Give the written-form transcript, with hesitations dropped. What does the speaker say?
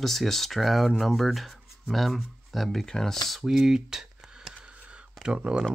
To see a Stroud numbered mem. That'd be kind of sweet. Don't know what I'm